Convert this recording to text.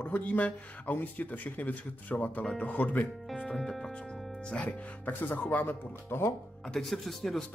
Odhodíme a umístíte všechny vyšetřovatele do chodby. Odstraňte pracovnu ze hry. Tak se zachováme podle toho. A teď se přesně dostáváme.